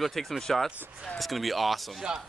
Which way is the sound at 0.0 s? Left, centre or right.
Centre.